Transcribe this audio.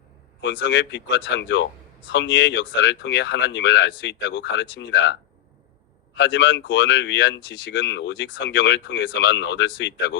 본성의 빛과 창조, 섭리의 역사를 통해 하나님을 알 수 있다고 가르칩니다. 하지만 구원을 위한 지식은 오직 성경을 통해서만 얻을 수 있다고